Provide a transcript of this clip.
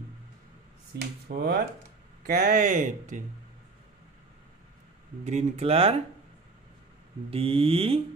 C for cat. Green color. D.